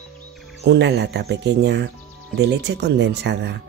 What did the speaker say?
Una lata pequeña de leche condensada.